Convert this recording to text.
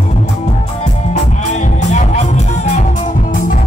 Yaw Amponsah.